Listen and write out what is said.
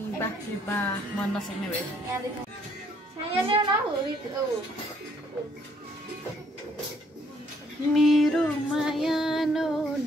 बाफ्रे बा, म नसक्ने भए। मेरो माया।